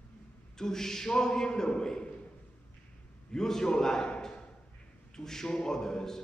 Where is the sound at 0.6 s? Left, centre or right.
Centre.